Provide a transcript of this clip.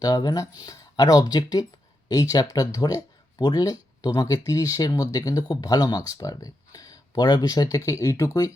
হবে না। আর অবজেক্টিভ এই চ্যাপ্টার ধরে পড়লে তোমাকে 30-এর মধ্যে কিন্তু খুব ভালো মার্কস পারবে। পড়ার বিষয় থেকে এইটুকুই।